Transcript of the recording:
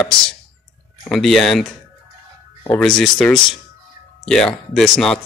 On the end of resistors. Yeah, this not.